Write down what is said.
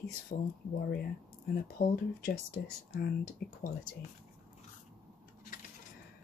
Peaceful warrior and upholder of justice and equality.